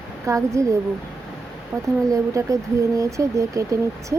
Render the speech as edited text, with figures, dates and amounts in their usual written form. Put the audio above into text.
কাগজি লেবু। প্রথমে লেবুটাকে ধুয়ে নিয়েছে, দিয়ে কেটে নিচ্ছে।